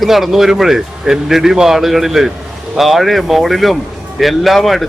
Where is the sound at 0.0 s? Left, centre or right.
Centre.